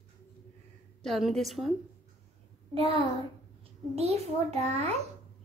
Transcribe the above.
Tell me this one. Doll. D for doll.